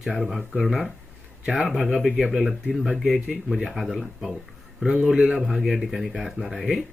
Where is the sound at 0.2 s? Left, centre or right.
Centre.